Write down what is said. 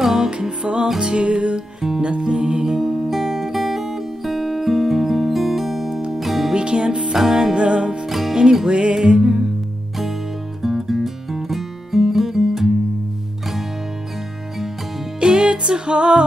All can fall to nothing. And we can't find love anywhere. And it's a hard.